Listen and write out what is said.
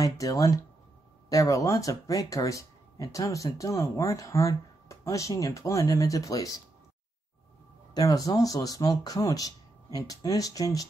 Dylan. There were lots of brake cars, and Thomas and Dylan worked hard pushing and pulling them into place. There was also a small coach and two strange.